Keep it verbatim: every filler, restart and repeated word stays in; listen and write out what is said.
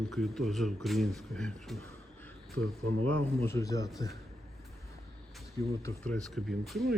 Теж українською, якщо хто планував, може взяти. Такий от тракторець з кабінкою. Ну,